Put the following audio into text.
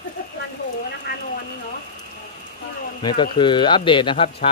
มันโถนะคะ นอนนี่เนาะ ที่นอน นี่ก็คืออัปเดตนะครับ